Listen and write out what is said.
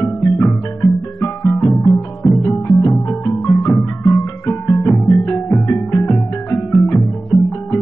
(no speech)